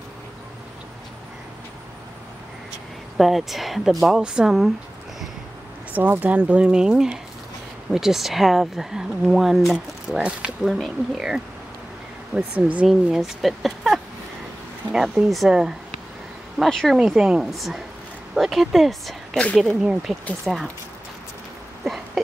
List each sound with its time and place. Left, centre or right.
3.2 s speech: centre
5.9 s speech: right; by 11.4 s centre
12.5 s speech: centre
12.8 s speech: centre
19.3 s speech: centre
19.8 s speech: centre
20.4 s speech: centre
21.8 s a sound: centre